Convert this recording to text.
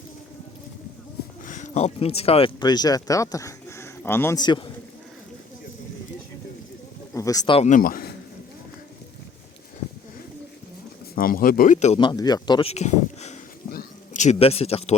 А от мені цікаво, як приїжджає театр, а анонсів вистав нема. А могли би вийти одна-дві акторочки чи 10 акторів.